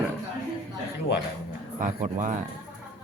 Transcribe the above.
ขี้อวดอะไรมึงอะ ปรากฏว่า